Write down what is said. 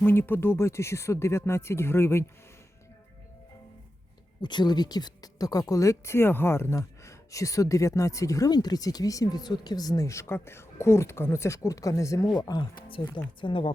Мені подобається, 619 гривень. У чоловіків така колекція гарна. 619 гривень, 38% знижка. Куртка, ну це ж куртка не зимова. А, це, да, це нова.